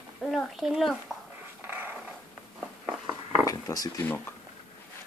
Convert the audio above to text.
לא, תינוק. כן, תעשי תינוק.